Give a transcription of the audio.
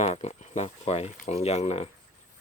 ากเนาะ รากฝอยของยางนา